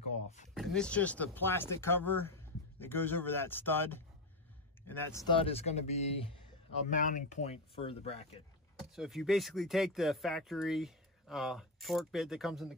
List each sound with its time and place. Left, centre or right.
0.6 s speech: centre
8.9 s speech: centre